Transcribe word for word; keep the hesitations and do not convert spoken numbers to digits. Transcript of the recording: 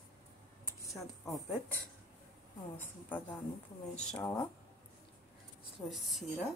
Sad opet, ovo sam badanu pomešala, sloj sira.